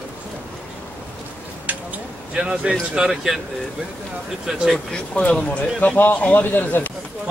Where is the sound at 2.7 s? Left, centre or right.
Centre.